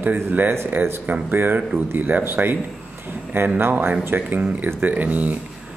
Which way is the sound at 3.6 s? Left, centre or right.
Right.